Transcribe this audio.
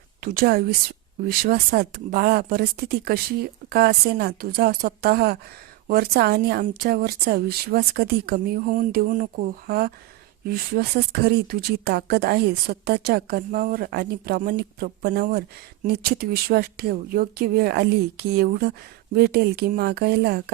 तुझ्या विश्वासात बाळा. परिस्थिती कशी का असेना, तुझा स्वतःवरचा आणि आमच्यावरचा विश्वास कधी कमी होऊ देऊ नको. हा विश्वासच खरी तुझी ताकद आहे. स्वतःच्या कर्मावर आणि प्रामाणिकपणावर निश्चित विश्वास ठेव. योग्य वेळ आली की एवढं भेटेल की मागायला.